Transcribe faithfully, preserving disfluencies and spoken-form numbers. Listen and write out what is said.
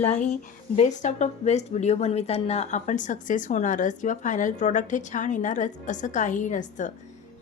कुठलाही best out of waste video बनविताना आपण सक्सेस होणारच किंवा फायनल प्रॉडक्ट हे छान येणारच असं काहीही नसतं.